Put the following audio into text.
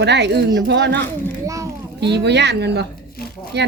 บ่ได้อึ่งนะพ่อเนาะ ผีบ่ย่านมันบ่ ย่าน